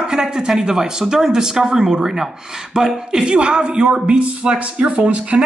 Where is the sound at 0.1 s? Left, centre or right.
Centre.